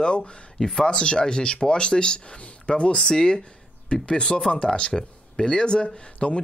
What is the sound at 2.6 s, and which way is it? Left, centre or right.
Speech, left.